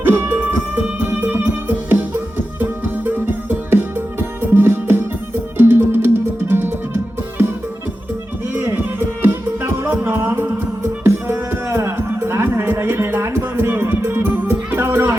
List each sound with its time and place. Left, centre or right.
0.0 s music: right
8.7 s music: right